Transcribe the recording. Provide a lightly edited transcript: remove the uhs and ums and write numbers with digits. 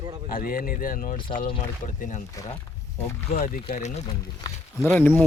ಅದೇನಿದೆ ನೋಡಿ ಸಾಲ್ವ್ ಮಾಡಿಕೊಡ್ತೀನಿ ಅಂತಾರೆ. ಒಬ್ಬ ಅಧಿಕಾರಿನೂ ಬಂದಿಲ್ಲ. ಅಂದ್ರೆ ನಿಮ್ಮ.